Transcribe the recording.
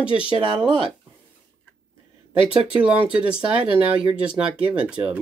Just shit out of luck. They took too long to decide, and now you're just not giving to them.